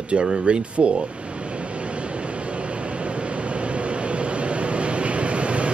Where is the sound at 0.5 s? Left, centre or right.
Right.